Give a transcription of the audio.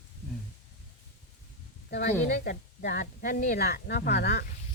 อืม แต่ว่าอยู่ในกระดาษแผ่นนี้ล่ะเนาะพ่อเนาะ